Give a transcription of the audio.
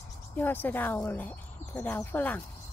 ยอดสะเดาแหละสะเดาฝรั่ง